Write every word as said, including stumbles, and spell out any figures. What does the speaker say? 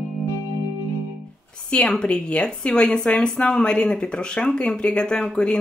Всем привет! Сегодня с вами снова Марина Петрушенко, и мы приготовим куриный